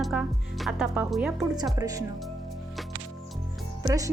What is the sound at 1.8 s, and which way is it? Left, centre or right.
Speech, centre.